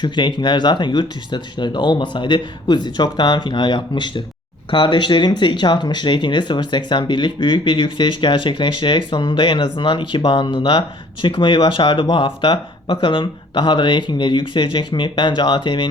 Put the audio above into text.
Düşük reytingler zaten yurt dışı satışları da olmasaydı bu dizi çoktan final yapmıştı. Kardeşlerim ise 2.60 reytingle 0.81'lik büyük bir yükseliş gerçekleştirerek sonunda en azından 2 bandına çıkmayı başardı bu hafta. Bakalım daha da reytingleri yükselecek mi? Bence ATV'nin